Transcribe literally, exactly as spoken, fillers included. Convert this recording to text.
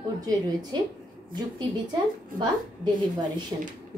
পর্যায়ে রয়েছে যুক্তি বিচার বা ডেলিভারেশন।